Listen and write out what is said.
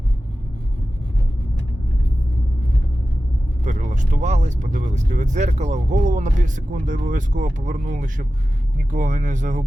Перелаштувались, подивились ліве дзеркало, в голову на пів секунди обов'язково повернули, щоб нікого не загубити.